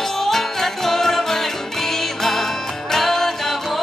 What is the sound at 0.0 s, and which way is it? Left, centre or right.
Music, centre.